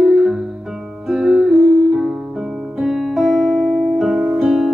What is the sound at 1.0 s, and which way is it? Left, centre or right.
Music, centre.